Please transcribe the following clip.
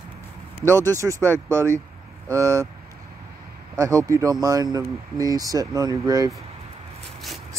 No disrespect, buddy. I hope you don't mind me sitting on your grave.